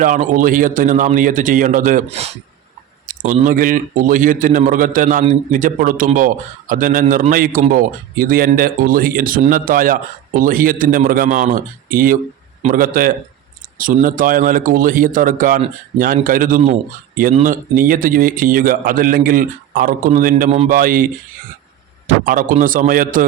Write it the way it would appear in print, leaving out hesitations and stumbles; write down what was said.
ആണ് ഉളുഹിയ്യത്തിന് നാം നിയ്യത്ത് ചെയ്യേണ്ടത്. ഒന്നുകിൽ ഉളുഹിയ്യത്തിന്റെ മൃഗത്തെ നാം നിജപ്പെടുത്തുമ്പോൾ, അതിനെ നിർണയിക്കുമ്പോൾ, ഇത് എന്റെ സുന്നത്തായ ഉളുഹിയ്യത്തിന്റെ മൃഗമാണ്, ഈ മൃഗത്തെ സുന്നത്തായ നിലക്ക് ഉളുഹിയ്യത്തറുക്കാൻ ഞാൻ കരുതുന്നു എന്ന് നിയ്യത്ത് ചെയ്യുക. അതല്ലെങ്കിൽ അറക്കുന്നതിന്റെ മുമ്പായി അറക്കുന്ന സമയത്ത്.